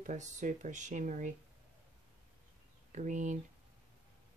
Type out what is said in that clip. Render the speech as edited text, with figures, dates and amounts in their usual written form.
Super, super shimmery green.